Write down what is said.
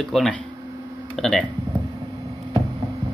Các bác này, rất là đẹp.